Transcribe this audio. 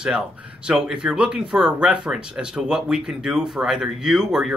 So if you're looking for a reference as to what we can do for either you or your